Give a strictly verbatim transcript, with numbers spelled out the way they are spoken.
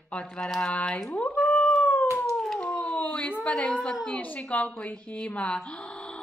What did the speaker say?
Otvaraj. Uhu, ispadaju slatkiši, koliko ih ima.